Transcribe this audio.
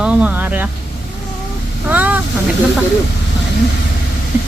മാറുക. ആ, അങ്ങനെ.